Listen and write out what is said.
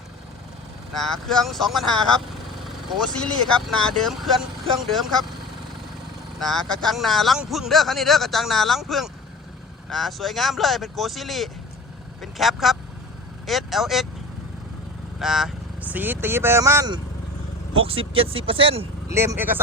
นะเครื่อง2,500ครับ โกซีรีส์ครับหนาเดิมเครื่องเดิมครับ นะกระจังหนาลังพึ่งเด้อคันนี้เด้อกระจังหนาลังพึ่ง นะสวยงามเลยเป็นโกซีรีส์ เป็น cab ครับ SLX นะสีตีไปประมาณ60-70%เล่มเอกสาร